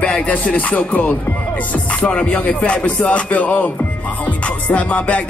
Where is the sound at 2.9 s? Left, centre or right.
Left.